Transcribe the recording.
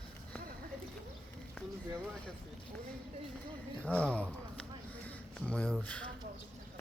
ও ময়ূর।